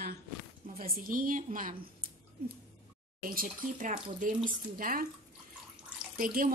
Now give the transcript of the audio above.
Uma vasilhinha, uma gente aqui para poder misturar. Peguei uma